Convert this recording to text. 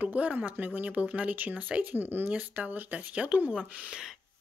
Другой аромат, но его не было в наличии на сайте, не стала ждать. Я думала,